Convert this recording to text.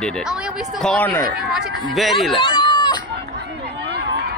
Corner. Very left.